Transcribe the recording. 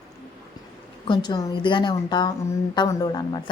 కొంచెం ఇదిగానే ఉంటా ఉండేవాళ్ళు అనమాట.